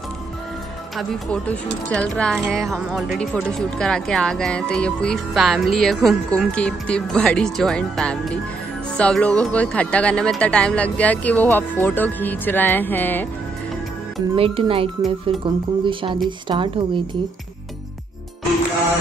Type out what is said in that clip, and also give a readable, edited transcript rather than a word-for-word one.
अभी फ़ोटोशूट चल रहा है, हम ऑलरेडी फ़ोटोशूट करा के आ गए हैं। तो ये पूरी फैमिली है कुमकुम की, इतनी बड़ी जॉइंट फैमिली। सब लोगों को इकट्ठा करने में इतना टाइम लग गया कि वो अब फ़ोटो खींच रहे हैं। मिड नाइट में फिर कुमकुम की शादी स्टार्ट हो गई थी।